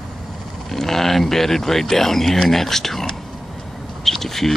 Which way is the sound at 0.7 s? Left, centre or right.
Centre.